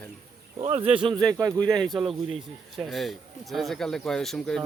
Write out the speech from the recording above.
ওর যে সম যে কয় ঘুরে আহি, চলো ঘুরে আইছি, শেষ। এই যে যে কালে কয় এসম।